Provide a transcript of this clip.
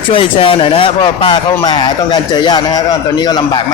ช่วยแชร์หน่อยนะฮะเพราะว่าป้าเข้ามาหาต้องการเจอญาตินะฮะก็ตอนนี้ก็ลำบาก